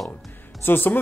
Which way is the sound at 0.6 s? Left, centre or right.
Left.